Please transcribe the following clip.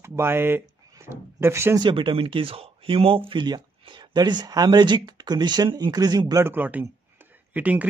By deficiency of vitamin K is hemophilia, that is hemorrhagic condition increasing blood clotting. It increases.